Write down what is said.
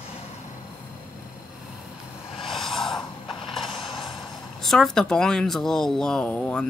Sorry if the volume's a little low on